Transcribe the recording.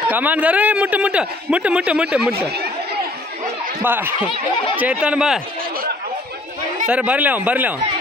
ಕಮಾನ್ ದರ ಮುಟ್ಟು ಮುಟ್ಟು ಮುಟ್ಟು ಮುಟ್ಟು ಮುಟ್ಟು ಮುಟ್ಟು ಬಾ ಚೇತನ್ ಬಾ. ಸರಿ ಬರ್ಲಿ ಅವ, ಬರ್ಲಿ ಅವ.